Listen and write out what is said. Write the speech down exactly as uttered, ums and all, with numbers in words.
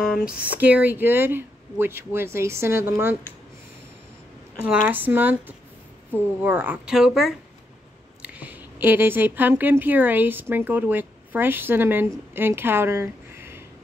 Um, Scary Good, which was a scent of the month last month for October. It is a pumpkin puree sprinkled with fresh cinnamon and powder.